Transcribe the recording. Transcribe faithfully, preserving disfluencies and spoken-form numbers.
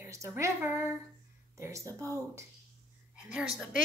There's the river, there's the boat, and there's the big